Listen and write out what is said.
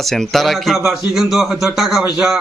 আছেন তারা কি এলাকাবাসী কিন্তু হয়তো টাকা পয়সা।